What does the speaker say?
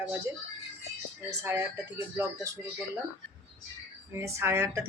বাজে, 8:30 থেকে ব্লগটা শুরু করলাম। 8:30।